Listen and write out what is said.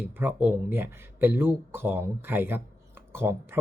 พระองค์เนี่ยเป็นลูกของใครครับ ของพระ